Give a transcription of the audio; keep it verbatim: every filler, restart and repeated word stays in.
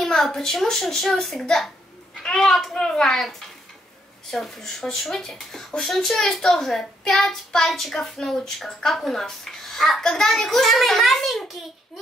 Понимаю, почему шиншилла всегда открывает. Все, хочешь выйти? У шиншиллы есть тоже пять пальчиков на ручках, как у нас. А когда они кушают, самый маленький.